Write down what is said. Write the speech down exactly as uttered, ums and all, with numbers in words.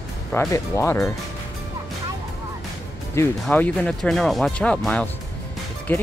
Private water? Yeah, private water. Dude, how are you gonna turn around? Watch out, Miles. It's getting